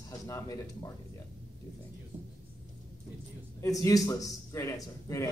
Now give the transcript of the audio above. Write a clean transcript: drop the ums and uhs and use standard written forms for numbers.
Has not made it to market yet, do you think? It's useless. It's useless. Great answer. Great answer.